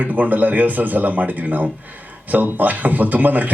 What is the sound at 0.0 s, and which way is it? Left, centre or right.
Speech, right.